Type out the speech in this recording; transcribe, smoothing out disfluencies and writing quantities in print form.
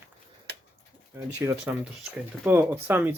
Dzisiaj zaczynamy troszeczkę nietypowo od samic.